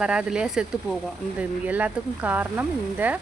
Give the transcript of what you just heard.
வராதுலையே செத்து போகும். இந்த எல்லாத்துக்கும் காரணம் இந்த.